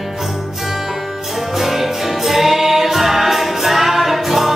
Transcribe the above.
We can daylight.